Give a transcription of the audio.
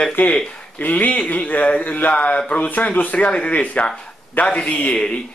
Perché lì la produzione industriale tedesca, dati di ieri,